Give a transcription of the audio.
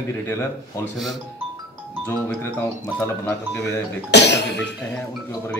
भी retailer, wholesaler जो विक्रेताओं मसाला बना करके बेचते हैं उनके ऊपर।